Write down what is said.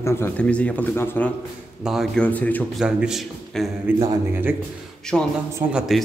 Sonra temizliği yapıldıktan sonra daha görseli çok güzel bir villa haline gelecek. Şu anda son kattayız.